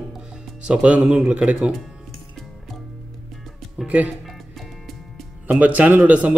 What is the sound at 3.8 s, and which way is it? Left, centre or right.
Speech, centre.